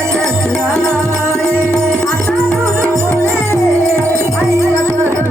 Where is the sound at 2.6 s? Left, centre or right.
Right.